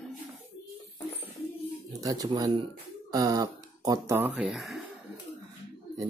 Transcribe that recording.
Kita cuman kotor ya.